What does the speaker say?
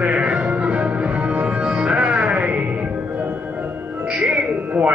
6, 5.